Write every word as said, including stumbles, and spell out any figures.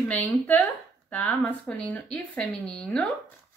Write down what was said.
Pimenta, tá? Masculino e feminino.